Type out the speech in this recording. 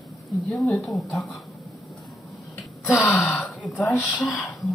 И делаю это вот так. Так, и дальше.